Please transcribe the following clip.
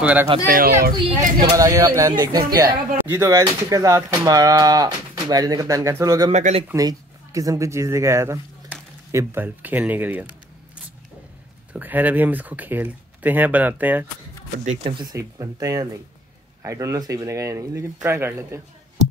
वगैरह खाते हैं और उसके बाद आगे का प्लान देखते हैं क्या है। जी तो गाइस इसी के साथ हमारा बाहर जाने का प्लान कैंसिल हो गया। मैं कल एक नई किस्म की चीज़ लेके आया था, ये बल्ब खेलने के लिए। तो खैर अभी हम इसको खेलते हैं, बनाते हैं और देखते हैं हमसे सही बनता है या नहीं। I don't know सही बनेगा या नहीं, लेकिन ट्राई कर लेते हैं।